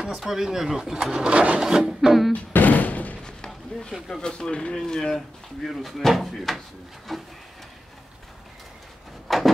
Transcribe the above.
Воспаление легких. Лечат как осложнение вирусной инфекции.